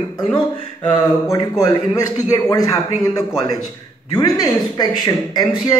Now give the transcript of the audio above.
what you call, investigate what is happening in the college. During the inspection, MCI